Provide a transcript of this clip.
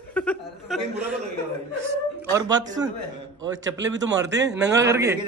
लेकिन बुरा तो लगेगा भाई। और बात सुन, और चप्पलें भी तो मारते हैं नंगा करके।